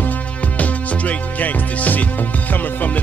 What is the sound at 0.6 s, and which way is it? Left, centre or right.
Music, left.